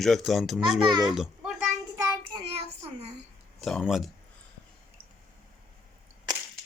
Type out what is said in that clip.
Oyuncak tanıtımımız böyle oldu. Buradan giderken yapsana. Tamam hadi.